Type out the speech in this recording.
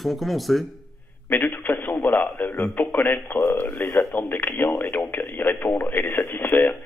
Font? Comment on sait? Mais de toute façon, voilà, pour connaître les attentes des clients et donc y répondre et les satisfaire,